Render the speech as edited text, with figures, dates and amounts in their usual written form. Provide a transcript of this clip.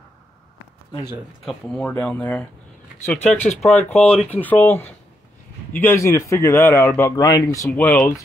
There's a couple more down there. So Texas Pride Quality Control, you guys need to figure that out about grinding some welds.